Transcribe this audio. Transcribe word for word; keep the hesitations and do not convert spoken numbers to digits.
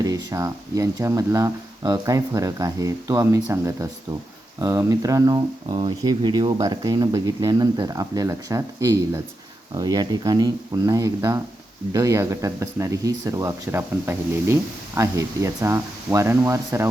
रेषा यांच्यामधला काय फरक आहे तो आम्ही सांगत असतो. मित्रांनो, हे व्हिडिओ बारकाईनं बघितल्यानंतर आपल्या लक्षात येईलच. या ठिकाणी पुन्हा एकदा ड या गटात बसणारी ही सर्व अक्षरं आपण पाहिलेली आहेत. याचा वारंवार सराव.